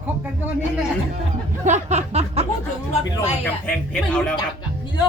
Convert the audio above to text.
คบกันก็วันนี้แหละ พูดถึงรถไฟ พี่โลกกำแพงเพชรเอาแล้วครับ พี่โล